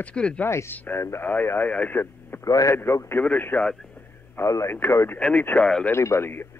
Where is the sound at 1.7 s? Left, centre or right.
Left.